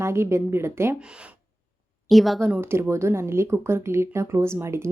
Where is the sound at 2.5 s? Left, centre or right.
Right.